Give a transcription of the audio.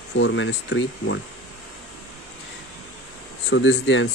4 minus 3, 1. So this is the answer.